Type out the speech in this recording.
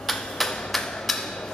(no speech)